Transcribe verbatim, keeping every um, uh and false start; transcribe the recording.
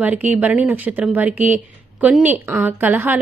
వారికి, భరణి నక్షత్రం వారికి కొన్ని కలహాలు.